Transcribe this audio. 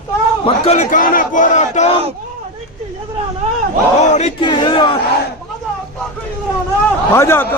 மக்களுக்கான போராட்டம். மோடிக்கு எதிரான, பாஜக.